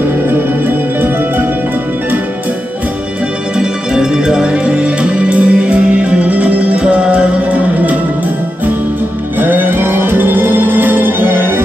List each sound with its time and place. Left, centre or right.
3.5 s music: centre
9.4 s music: right